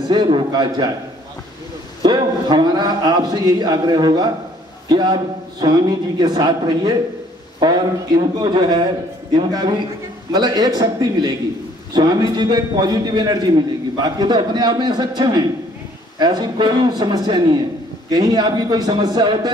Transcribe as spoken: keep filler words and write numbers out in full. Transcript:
से रोका जाए। तो हमारा आपसे यही आग्रह होगा कि आप स्वामी जी के साथ रहिए और इनको जो है, इनका भी मतलब एक शक्ति मिलेगी, स्वामी जी को एक पॉजिटिव एनर्जी मिलेगी। बाकी तो अपने आप में सक्षम है, ऐसी कोई समस्या नहीं है। कहीं आपकी कोई समस्या होता है।